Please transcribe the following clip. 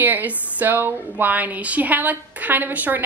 Here is so whiny. She had like kind of a short